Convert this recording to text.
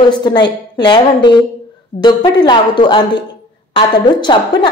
వస్తున్నాయి, లేవండి దుప్పటి లాగుతూ అంది. అతడు చప్పున.